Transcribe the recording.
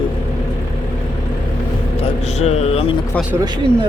Także aminokwasy roślinne.